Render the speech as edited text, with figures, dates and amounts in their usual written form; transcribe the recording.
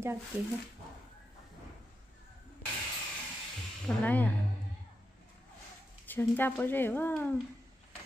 Chào chị. Còn lấy à? Chúng ta có gì quá.